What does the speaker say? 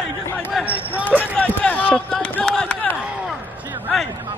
Just like that. Just like that. Just like that. Hey.